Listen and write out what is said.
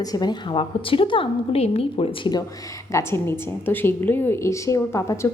মানে হাওয়া হচ্ছিলো তো আমগুলো এমনিই পড়েছিল গাছের নিচে, তো সেইগুলোই এসে ওর পাপা চোখ।